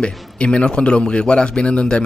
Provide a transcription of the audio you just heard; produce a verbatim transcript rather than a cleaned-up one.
Y menos cuando los Mugiwaras vienen de un